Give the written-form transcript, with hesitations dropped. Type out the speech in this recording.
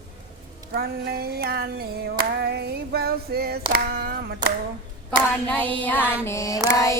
કનૈયાને વૈભવ છે સામટો. કનૈયાને.